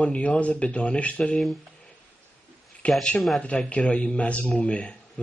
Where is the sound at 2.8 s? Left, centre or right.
Left.